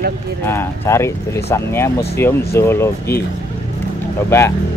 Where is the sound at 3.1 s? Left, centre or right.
Left.